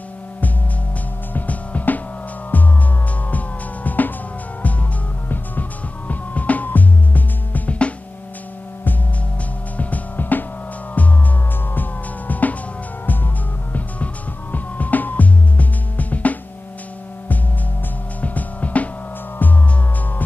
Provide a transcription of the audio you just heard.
(no speech)